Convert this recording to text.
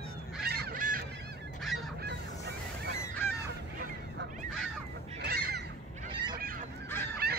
(no speech)